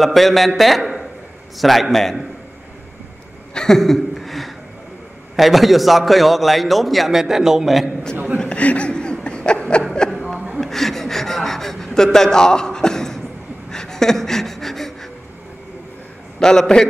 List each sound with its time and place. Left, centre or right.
0.0 s a man's voice: centre
3.5 s a man's voice: centre
8.4 s chuckle: left
10.6 s a sound: centre
13.7 s gasp: centre
16.3 s a man's voice: centre